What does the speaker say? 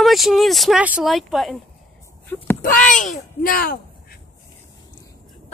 How much you need to smash the like button? Bang! No.